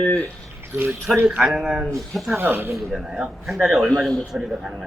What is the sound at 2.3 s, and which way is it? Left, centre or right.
Speech, right.